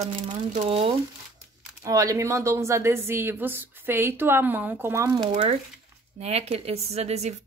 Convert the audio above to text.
Ela me mandou, olha, me mandou uns adesivos feito à mão, com amor, né? Esses adesivos.